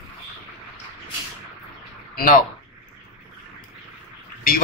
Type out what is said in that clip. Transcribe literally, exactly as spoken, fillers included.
Now dy.